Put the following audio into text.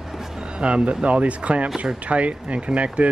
All these clamps are tight and connected.